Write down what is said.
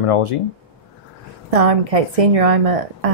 Terminology. I'm Kate Senior. I'm a